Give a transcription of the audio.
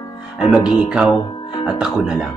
Ay maging ikaw at ako na lang.